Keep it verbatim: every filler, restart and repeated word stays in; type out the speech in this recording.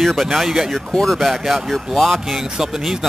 Here, but now you got your quarterback out here blocking something he's not.